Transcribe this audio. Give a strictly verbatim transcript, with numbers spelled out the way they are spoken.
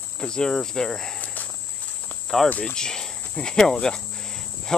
Preserve their garbage. You know, they'll, they'll